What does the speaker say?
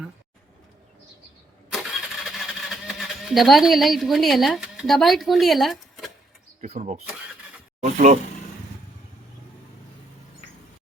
ಡಬಾದು ಎಲ್ಲ ಇಟ್ಕೊಂಡಿಯಲ್ಲ, ಡಬಾ ಇಟ್ಕೊಂಡಿಯಲ್ಲ. Tiffin box. Slow.